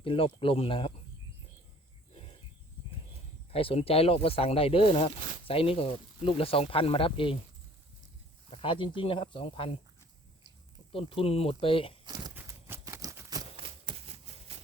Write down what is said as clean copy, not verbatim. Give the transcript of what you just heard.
เป็นรอบกลมนะครับ ใครสนใจรอบก็สั่งได้เด้อนะครับ ไซส์นี้ก็ลูกละ2,000มารับเอง ราคาจริง ๆ นะครับ2,000ต้นทุนหมดไป